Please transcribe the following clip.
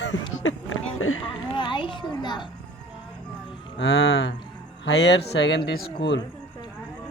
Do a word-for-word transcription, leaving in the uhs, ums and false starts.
Ah, higher secondary school.